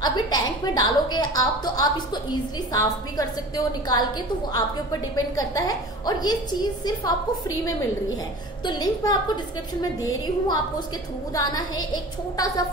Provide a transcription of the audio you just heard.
अब ये टैंक में डालोगे आप तो आप इसको इजीली साफ भी कर सकते हो निकाल के, तो वो आपके ऊपर डिपेंड करता है। और ये चीज सिर्फ आपको फ्री में मिल रही है। तो लिंक मैं आपको डिस्क्रिप्शन में दे रही हूँ, आपको उसके थ्रू जाना है। एक छोटा सा